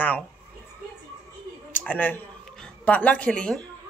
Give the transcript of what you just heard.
Now. I know. But luckily,